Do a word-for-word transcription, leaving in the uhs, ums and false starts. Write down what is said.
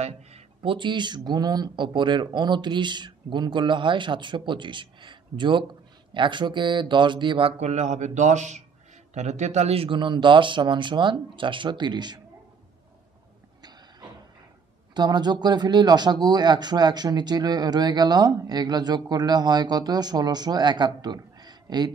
পঁচিশ গুণন ওপরের উনত্রিশ গুণ করলে হয় সাতশো পঁচিশ, যোগ একশোকে দশ দিয়ে ভাগ করলে হবে দশ, তাহলে তেতাল্লিশ গুণন দশ সমান সমান চারশো তিরিশ। তো আমরা যোগ করে ফেলি, লসাগু একশো একশো নিচে রয়ে গেল, এগুলো যোগ করলে হয় কত? ষোলোশো একাত্তর। এই।